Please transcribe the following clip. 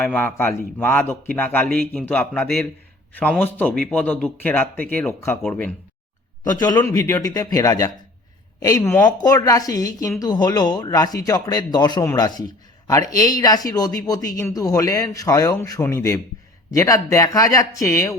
মা কালী, মা দক্ষিণা কালী কিন্তু আপনাদের সমস্ত বিপদ ও দুঃখের হাত থেকে রক্ষা করবেন। তো চলুন ভিডিওটিতে ফেরা যাক। এই মকর রাশি কিন্তু হলো রাশিচক্রের দশম রাশি, আর এই রাশির অধিপতি কিন্তু হলেন স্বয়ং শনিদেব। যেটা দেখা যাচ্ছে।